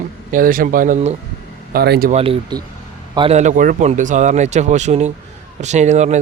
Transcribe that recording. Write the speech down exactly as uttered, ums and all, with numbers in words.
ഏകദേശം പതിനൊന്ന് ആ റേഞ്ച് പാല് കിട്ടി. പാല് നല്ല കൊഴുപ്പുണ്ട്. സാധാരണ എച്ച് എഫ് പശുവിന് കൃഷ്ണഗിരി എന്ന് പറഞ്ഞാൽ.